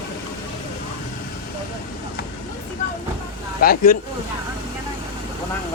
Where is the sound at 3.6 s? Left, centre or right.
Left.